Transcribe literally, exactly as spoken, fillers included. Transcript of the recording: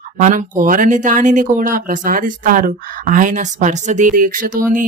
మనం కోరని దానిని కూడా ప్రసాదిస్తారు. ఆయన స్పర్శ దీక్షతోనే.